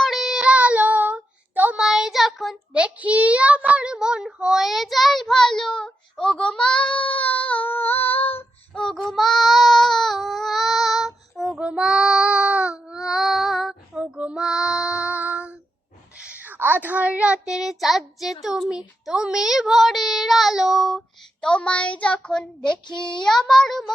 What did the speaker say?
ভোরের আলো, তোমায় যখন দেখি আমার মন হয়ে যায় ভালো। ওগো মা, ওগো মা, ওগো মা, ওগো মা। আধার রাতের চাঁদ যে তুমি, তুমি ভোরের আলো, তোমায় যখন দেখি আমার।